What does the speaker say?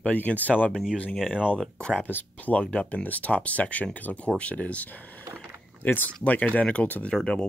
But you can tell I've been using it, and all the crap is plugged up in this top section, because of course it is. It's like identical to the Dirtdevil